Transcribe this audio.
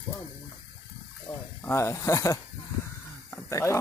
Ah, é. Até.